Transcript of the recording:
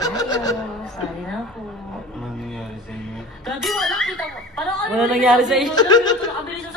Tayo. Sorry na po. Ano nangyari sa inyo? Gagi, wala kita mo. Parang ano Wala nangyari sa inyo. Ang bilis.